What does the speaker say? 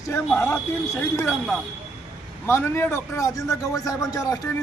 महारातील शहीद वीरांना माननीय डॉक्टर राजेंद्र गवई साहेबांच्या राष्ट्रीय.